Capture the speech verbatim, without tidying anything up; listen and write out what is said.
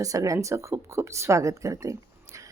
सगळ्यांचं खूप खूप स्वागत करते.